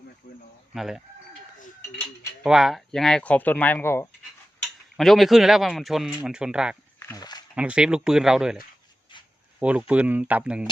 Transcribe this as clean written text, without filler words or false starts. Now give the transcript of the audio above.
ไม่ฟื้นหรอก นั่นแหละ เพราะว่ายังไงขอบต้นไม้มันก็ มันยกไม่ขึ้นอยู่แล้วเพราะมันชนรากนั่นแหละมัน save ลูกปืนเราด้วยเลย โอ้ลูกปืนตับหนึ่ง